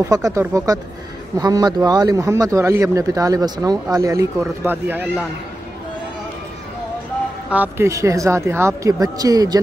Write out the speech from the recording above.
फ़क़त और फ़क़त मोहम्मद व आल मोहम्मद और अली इब्न अबी तालिब वसल्लम आल अली को रुतबा दिया है अल्लाह ने। आपके शहज़ादे, आपके बच्चे।